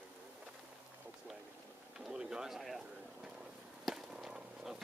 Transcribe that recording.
Volkswagen. Morning, guys. Oh, yeah.